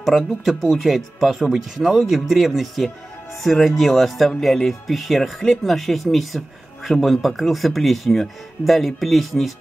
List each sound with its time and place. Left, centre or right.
0.0 s speech: centre